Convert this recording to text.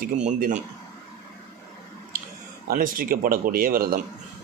முன்தினம் அனுஷ்டிக்கப்படக்கூடிய விரதம்.